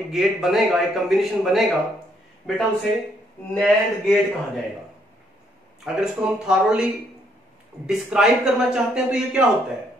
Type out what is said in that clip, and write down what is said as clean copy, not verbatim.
Gate बनेगा, एक combination बनेगा बेटा, उसे नैंड गेट कहा जाएगा। अगर इसको हम थॉरोली डिस्क्राइब करना चाहते हैं तो ये क्या होता है?